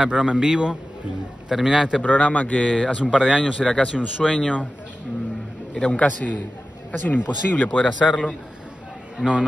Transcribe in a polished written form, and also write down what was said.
El programa en vivo, terminar este programa que hace un par de años era casi un sueño, era un casi un imposible poder hacerlo. No.